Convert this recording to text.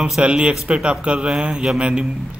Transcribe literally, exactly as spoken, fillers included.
Salary expect आप कर रहे हैं या।